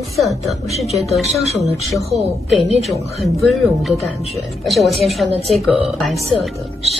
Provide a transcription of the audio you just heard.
色的，我是觉得上手了之后给那种很温柔的感觉，而且我今天穿的这个白色的。